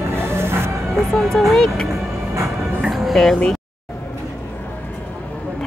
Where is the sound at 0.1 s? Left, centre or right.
Right.